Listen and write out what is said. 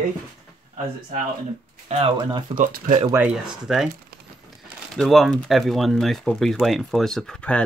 As it's out and I forgot to put it away yesterday. The one everyone most probably is waiting for is the propeller.